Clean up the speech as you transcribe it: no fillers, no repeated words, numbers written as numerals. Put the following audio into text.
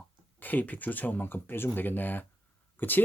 K픽 줄 세운 만큼 빼주면 되겠네. 그치?